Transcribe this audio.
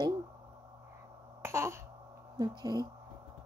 Okay. Okay.